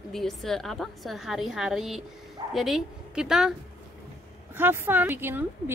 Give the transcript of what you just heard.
di sehari-hari. Jadi kita have fun bikin.